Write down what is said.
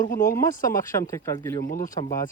Yorgun olmazsam akşam tekrar geliyorum. Olursam bazı.